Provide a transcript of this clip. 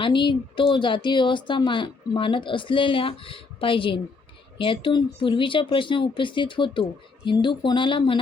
आणि तो जातिव्यवस्था मानत असला पाहिजे. यातून पूर्वीचा प्रश्न उपस्थित होतो, हिंदू कोणाला म्हणावे?